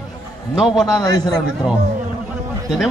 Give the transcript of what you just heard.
No hubo nada, dice el árbitro. Tenemos